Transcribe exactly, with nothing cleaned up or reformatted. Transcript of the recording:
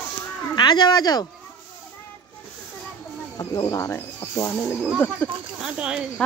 आ जाओ आ जाओ। अभी और आ रहे हैं, अब तो आने लगे उधर। हाँ तो आए।